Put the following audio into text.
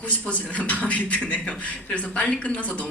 싶어지는 마음이 드네요. 그래서 빨리 끝나서 너무.